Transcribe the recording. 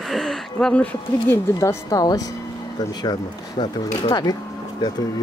Главное, чтобы легенде досталось. Там еще одна. На, ты вот это возьми. Я твою.